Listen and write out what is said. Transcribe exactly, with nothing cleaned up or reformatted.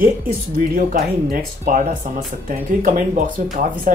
ये इस वीडियो का ही नेक्स्ट पार्ट आप समझ सकते हैं, क्योंकि कमेंट बॉक्स में काफ़ी सारे।